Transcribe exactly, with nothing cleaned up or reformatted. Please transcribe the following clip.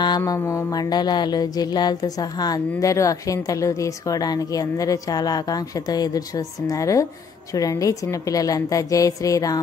గ్రామము, మండలాలు, జిల్లాలతో సహా అందరూ అక్షింతలు తీసుకోవడానికి అందరూ చాలా ఆకాంక్షతో ఎదురు చూస్తున్నారు. చూడండి, చిన్నపిల్లలంతా జై శ్రీరామ్.